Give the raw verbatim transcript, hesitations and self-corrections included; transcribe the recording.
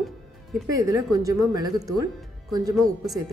இப்போ இதில் கொஞ்சமாக மிளகுத்தூள், கொஞ்சமாக உப்பு சேர்த்து.